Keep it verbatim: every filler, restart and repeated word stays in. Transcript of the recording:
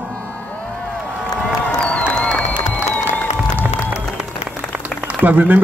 But remember.